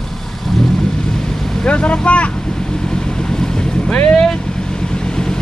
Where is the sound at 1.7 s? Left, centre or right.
Left.